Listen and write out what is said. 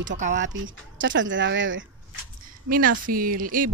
Toka wapi? Acha tuanze na wewe. Mi na feel hii.